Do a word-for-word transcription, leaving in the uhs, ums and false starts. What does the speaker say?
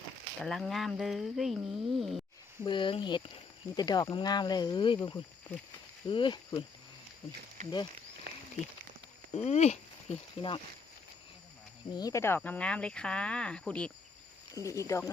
กำลังงามเลยนี่เบิงเห็ดมีแต่ดอกงามๆเลยเอ้ยเบิ่งคุณคุณเอ้ยคุณคุณเด้อ พี่ เอ้ยพี่พี่น้อง มีแต่ดอกงามๆเลยค่ะพูดอีก มีอีกดอก